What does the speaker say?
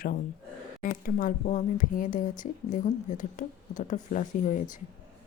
Brown. একটা মালপোয়া আমি ভেঙে দেখাচ্ছি, দেখুন ভেতরটা কতটা ফ্লাফি হয়েছে।